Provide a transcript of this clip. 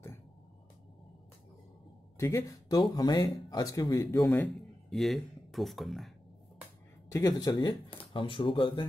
हैं। ठीक है, तो हमें आज के वीडियो में ये प्रूफ करना है। ठीक है, तो चलिए हम शुरू करते हैं।